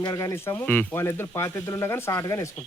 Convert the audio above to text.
కానీ ఇస్తాము. వాళ్ళ ఎద్దులు పాత ఎద్దులు ఉన్నా కానీ సాటుగానే వేసుకుంటాం.